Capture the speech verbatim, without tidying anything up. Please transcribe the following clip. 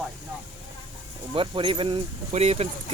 เบิดพอดีเป็นพอดีเป็น.